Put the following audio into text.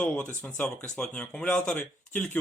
Свинцево-кислотні акумулятори тільки.